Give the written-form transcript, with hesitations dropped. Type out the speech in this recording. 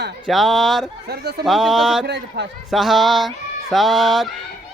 4, 5, 6, 7.